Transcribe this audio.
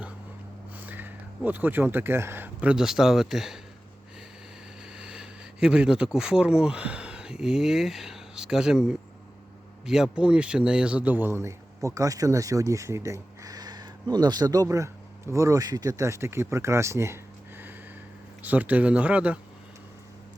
От хочу вам таке предоставити гібридну таку форму і, скажімо, я повністю нею задоволений. Поки що на сьогоднішній день. Ну, на все добре. Вирощуйте теж такі прекрасні сорти винограда.